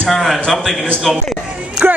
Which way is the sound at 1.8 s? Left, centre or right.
Right.